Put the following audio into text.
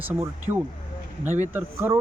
समोर ठेवून नव्हे तर करोड.